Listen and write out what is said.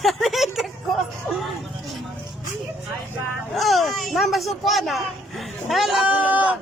Namba su kuana. Hello.